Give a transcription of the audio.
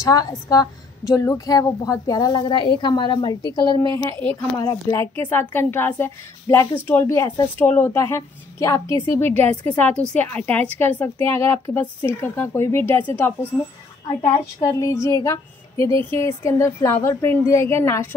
अच्छा इसका जो लुक है वो बहुत प्यारा लग रहा है। एक हमारा मल्टी कलर में है, एक हमारा ब्लैक के साथ कंट्रास्ट है। ब्लैक स्टोल भी ऐसा स्टोल होता है कि आप किसी भी ड्रेस के साथ उसे अटैच कर सकते हैं। अगर आपके पास सिल्क का कोई भी ड्रेस है तो आप उसमें अटैच कर लीजिएगा। ये देखिए इसके अंदर फ्लावर प्रिंट दिया गया, नेचुरल।